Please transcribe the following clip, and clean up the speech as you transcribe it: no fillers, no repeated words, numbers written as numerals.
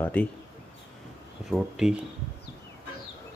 हमारी रोटी।